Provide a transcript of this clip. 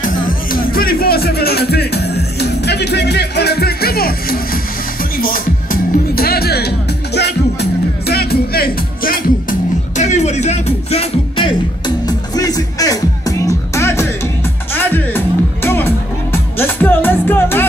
24/7 on the thing. Everything lit on the thing. Come on. RJ, Zanku, Zanku, hey, Zanku. Everybody, Zanku, Zanku, hey. Please, hey. RJ, RJ, come on. Let's go, let's go, let's